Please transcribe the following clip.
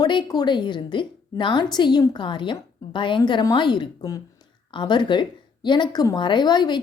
கூட இருந்து நான் செய்யும் காரியம் பயங்கரமாயிருக்கும். அவர்கள் எனக்கு மறைவாய்.